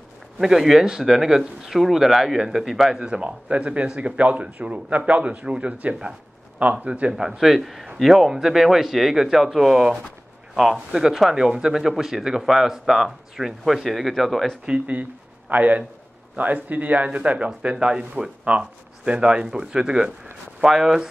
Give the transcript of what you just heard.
那个原始的那个输入的来源的 device 是什么？在这边是一个标准输入，那标准输入就是键盘啊，就是键盘。所以以后我们这边会写一个叫做啊，这个串流我们这边就不写这个 file start stream，会写一个叫做 stdin，那 stdin 就代表 standard input 啊，standard input。所以这个 file。